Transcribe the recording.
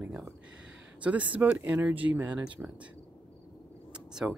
Out. So this is about energy management. So